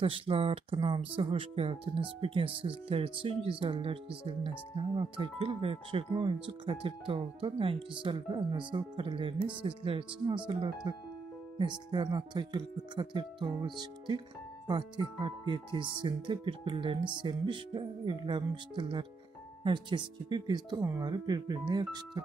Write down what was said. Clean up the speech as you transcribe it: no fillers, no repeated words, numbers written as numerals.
Arkadaşlar, kanalımıza hoş geldiniz. Bugün sizler için güzeller güzeli Neslihan Atagül ve yakışıklı oyuncu Kadir Doğulu'dan en güzel ve en özel karelerini sizler için hazırladık. Neslihan Atagül ve Kadir Doğulu çifti Fatih Harbiye dizisinde birbirlerini sevmiş ve evlenmiştiler. Herkes gibi biz de onları birbirine yakıştırdık.